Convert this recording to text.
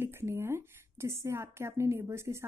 लिखने हैं जिससे आपके अपने नेबर्स के साथ।